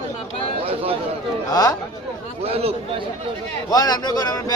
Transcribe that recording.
হ্যাঁ?